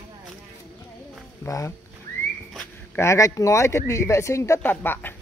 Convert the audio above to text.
Vâng. Cả gạch ngói, thiết bị vệ sinh tất tật bạn.